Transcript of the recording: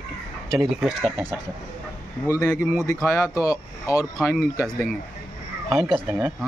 चलिए रिक्वेस्ट करते हैं सर से। बोलते हैं कि मुंह दिखाया तो और फाइन कस देंगे। फाइन कस देंगे? हाँ।